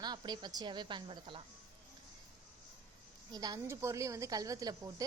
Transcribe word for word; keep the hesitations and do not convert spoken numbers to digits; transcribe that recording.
அப்படியே பச்சையாகவே பயன்படுத்தலாம். இந்த அஞ்சு பொருளையும் வந்து கல்வத்தில் போட்டு.